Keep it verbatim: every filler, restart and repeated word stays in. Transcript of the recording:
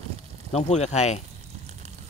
น้องพูดกับใคร